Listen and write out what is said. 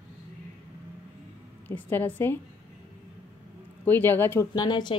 इस तरह से, कोई जगह छूटना नहीं चाहिए।